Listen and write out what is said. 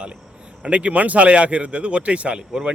அன்னைக்கு மண் சாலையாக இருந்தது, ஒற்றை சாலை, ஒரு.